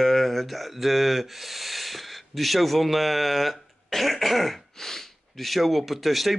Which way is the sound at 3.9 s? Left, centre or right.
Centre.